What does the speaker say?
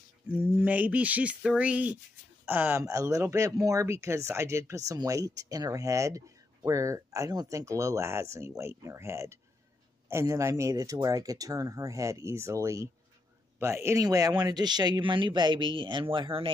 Maybe she's 3, a little bit more, because I did put some weight in her head where I don't think Lola has any weight in her head. And then I made it to where I could turn her head easily. But anyway, I wanted to show you my new baby and what her name.